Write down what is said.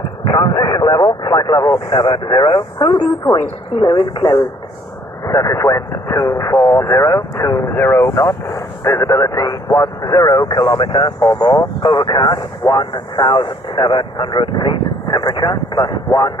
Transition level, flight level 70. Holding point Kilo is closed. Surface wind 240, 20 knots. Visibility 10 kilometer or more. Overcast 1,700 feet. Temperature plus 1.